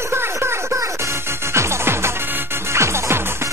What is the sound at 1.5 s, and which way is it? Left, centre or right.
Music, right.